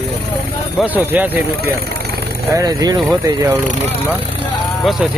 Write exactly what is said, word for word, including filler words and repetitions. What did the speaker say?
બસો છ્યાસી રૂપિયા. અરે ઝીણું હોતે જાય આવડું મિક્સમાં બસો.